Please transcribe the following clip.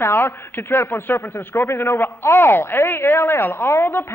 Power to tread upon serpents and scorpions and over all, A-L-L, all the